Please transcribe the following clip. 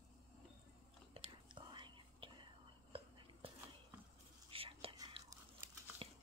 I'm going to quickly shut the mouth.